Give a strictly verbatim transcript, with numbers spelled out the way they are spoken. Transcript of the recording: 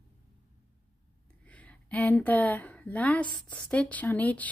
And the last stitch on each